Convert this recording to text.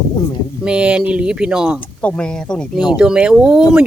แม่นอีหลีพี่น้อง โตแม่โตนี้พี่น้อง นี่ตัวแม่ โอ้ มัน